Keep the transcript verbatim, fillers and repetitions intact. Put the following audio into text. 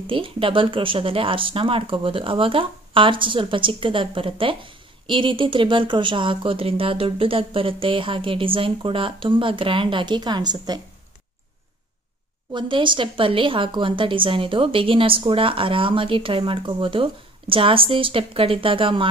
ರೀತಿ ಡಬಲ್ ಕ್ರೋಶದಲ್ಲೇ ಆರ್ಚ್ನ ಮಾಡ್ಕೋಬೋದು. ಆವಾಗ ಆರ್ಚ್ ಸ್ವಲ್ಪ ಚಿಕ್ಕದಾಗಿ ಬರುತ್ತೆ. ಈ ರೀತಿ ತ್ರಿಬಲ್ ಕ್ರೋಶ ಹಾಕೋದ್ರಿಂದ ದೊಡ್ಡದಾಗಿ ಬರುತ್ತೆ, ಹಾಗೆ ಡಿಸೈನ್ ಕೂಡ ತುಂಬ ಗ್ರ್ಯಾಂಡ್ ಆಗಿ ಕಾಣಿಸುತ್ತೆ. ಒಂದೇ ಸ್ಟೆಪ್ಪಲ್ಲಿ ಹಾಕುವಂಥ ಡಿಸೈನ್ ಇದು. ಬಿಗಿನರ್ಸ್ ಕೂಡ ಆರಾಮಾಗಿ ಟ್ರೈ ಮಾಡ್ಕೋಬೋದು. ಜಾಸ್ತಿ ಸ್ಟೆಪ್ಗಳಿದ್ದಾಗ.